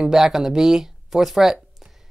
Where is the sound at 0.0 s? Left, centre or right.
Centre.